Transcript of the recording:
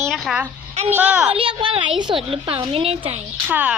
นี้นะคะ อันนี้เขาเรียกว่าไลฟ์สดหรือเปล่าไม่แน่ใจ ค่ะ